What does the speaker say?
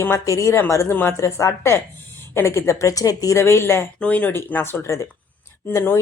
தெரிகிற மருந்து மாத்திரை சாப்பிட்டேன், எனக்கு இந்த பிரச்சனை தீரவே இல்லை. நோய் நொடி நான் சொல்கிறது, இந்த நோய்.